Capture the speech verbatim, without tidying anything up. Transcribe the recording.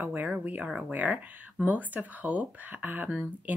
aware, we are aware, most of hope um, in